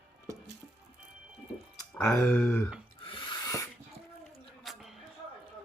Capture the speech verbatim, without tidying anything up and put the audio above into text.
아유.